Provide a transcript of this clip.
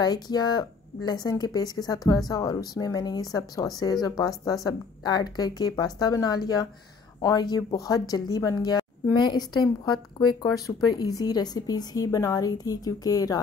Fry किया लहसुन के पेस्ट के साथ थोड़ा सा, और उसमें मैंने ये सब सॉसेज और पास्ता सब ऐड करके पास्ता बना लिया और ये बहुत जल्दी बन गया। मैं इस टाइम बहुत क्विक और super easy recipes ही बना रही थी क्योंकि रात।